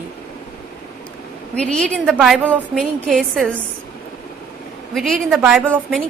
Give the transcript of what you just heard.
We read in the Bible of many cases. We read in the Bible of many